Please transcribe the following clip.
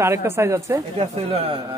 আরেকটা সাইজ আছে, এটা আছে হলো।